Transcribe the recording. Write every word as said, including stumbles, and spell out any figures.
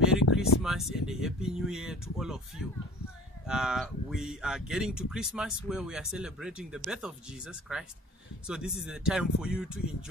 Merry Christmas and a Happy New Year to all of you. Uh, we are getting to Christmas, where we are celebrating the birth of Jesus Christ. So this is the time for you to enjoy.